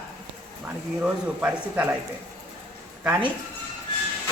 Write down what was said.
మనకి ఈరోజు పరిస్థితి అలా అయిపోయింది. కానీ.